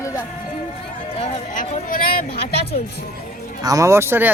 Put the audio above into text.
এখন মনে হয় ভাটা চলছে। আমাবস্যারে।